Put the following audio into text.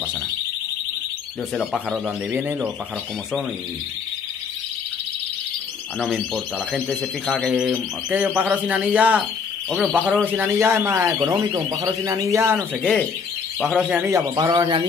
Pasa nada. Yo sé los pájaros de dónde vienen, los pájaros cómo son y no me importa. La gente se fija que un pájaro sin anilla, hombre, un pájaro sin anilla es más económico, un pájaro sin anilla no sé qué. Pájaro sin anilla, pues pájaro sin anilla.